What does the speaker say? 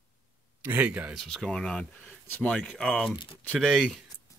Hey guys, what's going on? It's Mike. Today,